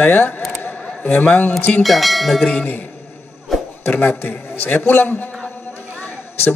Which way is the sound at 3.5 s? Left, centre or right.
Centre.